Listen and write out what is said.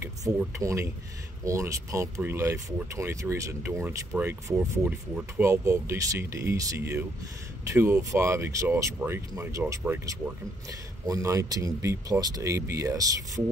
At 421 is pump relay, 423 is endurance brake, 444 12 volt DC to ECU, 205 exhaust brake, my exhaust brake is working, 119 B plus to ABS,